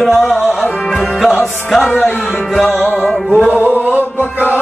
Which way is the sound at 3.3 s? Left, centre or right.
Right.